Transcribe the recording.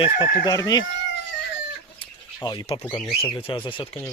W papugarni. O, i papuga mi jeszcze wleciała za siatkę, nie